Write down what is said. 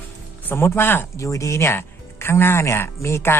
สมมุติว่าอยู่ดีเนี่ยข้างหน้าเนี่ยมีกา